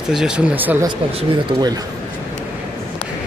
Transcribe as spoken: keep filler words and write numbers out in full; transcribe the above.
Estas ya son las salas para subir a tu vuelo.